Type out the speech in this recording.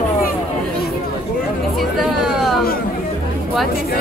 This is the... What is